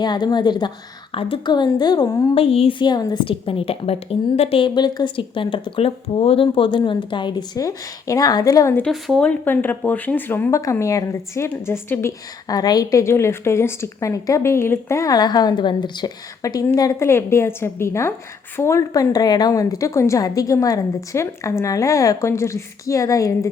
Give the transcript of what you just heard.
அது மாதிரி தான். அதுக்கு வந்து ரொம்ப ஈஸியாக வந்து ஸ்டிக் பண்ணிட்டேன். பட் இந்த டேபிளுக்கு ஸ்டிக் பண்ணுறதுக்குள்ளே போதும் போதும்னு வந்துட்டு ஆயிடுச்சு. ஏன்னா அதில் வந்துட்டு ஃபோல்ட் பண்ணுற போர்ஷன்ஸ் ரொம்ப கம்மியாக இருந்துச்சு. ஜஸ்ட் இப்படி ரைட் எஜும் லெஃப்ட் எஜும் ஸ்டிக் பண்ணிவிட்டு அப்படியே இழுத்தேன், அழகாக வந்து வந்துருச்சு. பட் இந்த இடத்துல எப்படி ஆச்சு அப்படின்னா, ஃபோல்ட் பண்ணுற இடம் வந்துட்டு கொஞ்சம் அதிகமாக இருந்துச்சு. அதனால் கொஞ்சம் ரிஸ்கியாக தான் இருந்துச்சு.